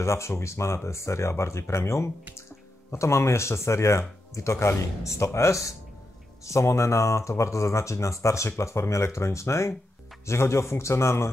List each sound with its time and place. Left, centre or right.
0.0 s speech: left